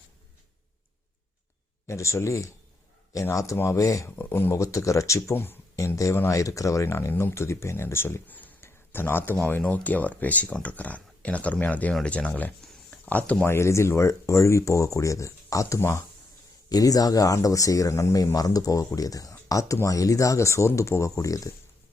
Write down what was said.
என்று சொல்லி, என் ஆத்துமாவே உன் முகத்துக்கு ரட்சிப்பும், என் தேவனாயிருக்கிறவரை நான் இன்னும் துதிப்பேன் என்று சொல்லி தன் ஆத்துமாவை நோக்கி அவர் பேசி கொண்டிருக்கிறார். எனக்கு அருமையான தேவனுடைய ஜனங்களே, ஆத்துமா எளிதில் வழுவி போகக்கூடியது. ஆத்துமா எளிதாக ஆண்டவர் செய்கிற நன்மை மறந்து போகக்கூடியது. ஆத்துமா எளிதாக சோர்ந்து போகக்கூடியது.